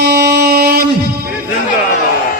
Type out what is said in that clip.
जिंदाबाद।